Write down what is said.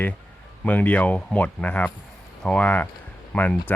เมืองเดียวหมดนะครับ เพราะว่ามันจะ